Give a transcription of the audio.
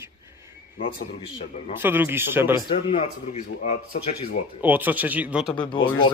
No, co drugi szczebel, no. Co drugi szczebel. Co drugi srebrny, a co drugi złoty, a co trzeci złoty. O, co trzeci, no to by było już.